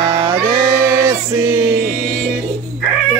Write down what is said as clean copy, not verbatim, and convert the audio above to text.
Decir.